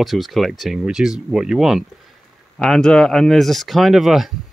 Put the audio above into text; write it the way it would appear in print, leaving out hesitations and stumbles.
Bottles collecting, which is what you want. And there's this kind of a